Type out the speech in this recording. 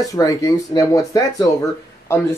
S rankings, and then once that's over, I'm just